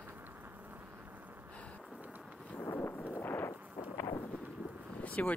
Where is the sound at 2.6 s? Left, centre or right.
Left.